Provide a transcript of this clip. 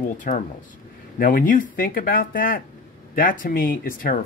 terminals. Now, when you think about that, that to me is terrifying.